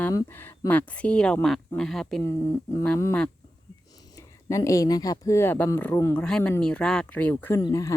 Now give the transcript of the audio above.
ำหมักที่เราหมักนะคะ เป็นน้ำหมัก นั่นเองนะคะ เพื่อบำรุงให้มันมีรากเร็วขึ้นนะคะ